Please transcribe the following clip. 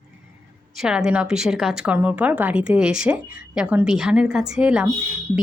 সারাদিন অফিসের কাজকর্মের পর বাড়িতে এসে যখন বিহানের কাছে এলাম।